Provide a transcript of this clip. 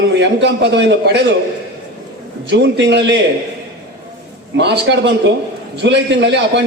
MCom ಪದವಿಯನ್ನು ಪಡೆದು June ತಿಂಗಳಲ್ಲಿ ಮಾರ್ಕ್ಸ್ ಕಾರ್ಡ್ ಬಂತು, ಜುಲೈ ತಿಂಗಳಲ್ಲಿ ಅಪಾಯಿಂಟ್ಮೆಂಟ್.